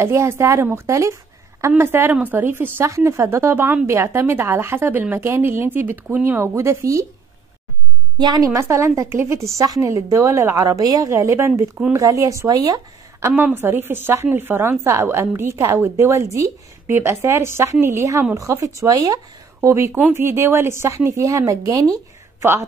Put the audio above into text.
ليها سعر مختلف. اما سعر مصاريف الشحن فده طبعا بيعتمد على حسب المكان اللي انتي بتكوني موجودة فيه. يعني مثلا تكلفة الشحن للدول العربية غالبا بتكون غالية شوية، اما مصاريف الشحن لفرنسا أو أمريكا أو الدول دي بيبقى سعر الشحن ليها منخفض شوية، وبيكون في دول الشحن فيها مجاني.